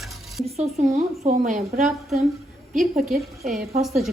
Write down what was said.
Şimdi sosumu soğumaya bıraktım. Bir paket pastacı.